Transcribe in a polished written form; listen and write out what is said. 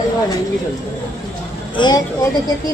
ये देखिए।